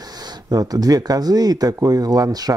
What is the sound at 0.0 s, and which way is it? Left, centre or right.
Speech, right.